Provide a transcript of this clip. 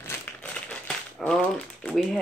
We